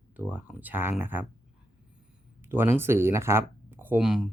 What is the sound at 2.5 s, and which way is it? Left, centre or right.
Speech, centre.